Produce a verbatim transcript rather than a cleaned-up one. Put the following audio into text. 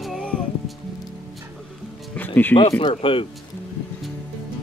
It's buffalo poop.